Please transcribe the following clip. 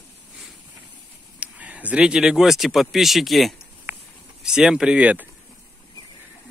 Зрители, гости, подписчики, всем привет!